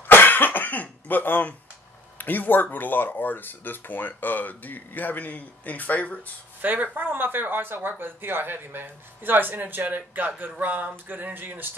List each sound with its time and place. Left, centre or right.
0.0 s cough: left
2.1 s speech: left
6.6 s speech: right